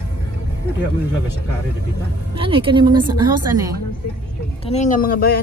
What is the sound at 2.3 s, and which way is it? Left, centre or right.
A woman's voice, centre.